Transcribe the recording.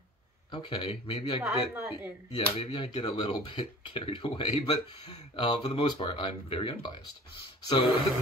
Okay, maybe I get yeah, maybe I get a little bit carried away, but for the most part, I'm very unbiased. So.